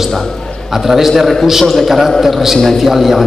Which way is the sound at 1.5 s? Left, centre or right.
Centre.